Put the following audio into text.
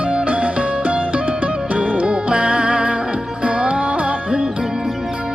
ลูกมา ขอพึ่งบุญ